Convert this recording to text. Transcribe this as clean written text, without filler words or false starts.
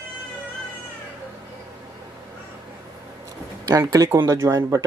And click on the join button.